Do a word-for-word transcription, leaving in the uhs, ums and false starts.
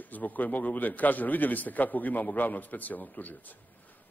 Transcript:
Zbog koje mogu da budem kažnjen. Vidjeli ste kakvog imamo glavnog specijalnog tužioca.